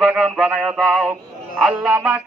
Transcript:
বাগান বানায়া দাও। আল্লামা।